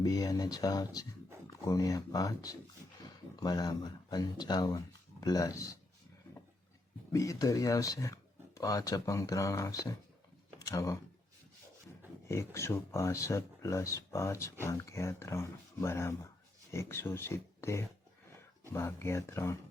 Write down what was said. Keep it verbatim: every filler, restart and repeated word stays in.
બે અને છ આવશે, ગુણ્યા પાંચ બરાબર પંચાવન પ્લસ બે તરી આવશે, પાંચ અપંગ ત્રણ આવશે. હવે એકસો પાસઠ પ્લસ પાંચ ભાગ્યા ત્રણ બરાબર એકસો સિત્તેર ભાગ્યા ત્રણ.